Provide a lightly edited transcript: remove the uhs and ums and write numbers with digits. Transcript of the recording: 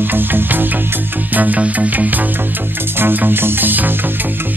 (no speech)